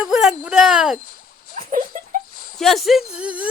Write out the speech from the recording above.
Bırak bırak. Ya sen.